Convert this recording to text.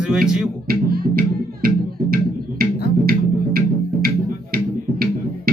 Iwe chiko?